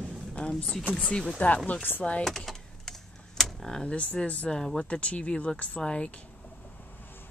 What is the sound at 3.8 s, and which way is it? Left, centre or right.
Speech, left.